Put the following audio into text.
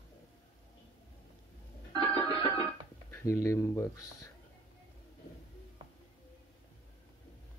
Film box.